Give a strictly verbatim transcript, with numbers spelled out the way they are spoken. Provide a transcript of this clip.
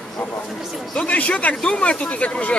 Кто-то еще так думает тут из окружающих?